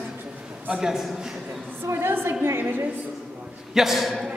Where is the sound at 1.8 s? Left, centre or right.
Right.